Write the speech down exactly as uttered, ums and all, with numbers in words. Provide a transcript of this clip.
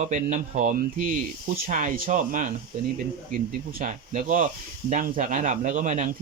ก็เป็นน้ำหอมที่ผู้ชายชอบมากนะตัวนี้เป็นกลิ่นที่ผู้ชาย แล้วก็ดังจากอาหรับแล้วก็มาดังที่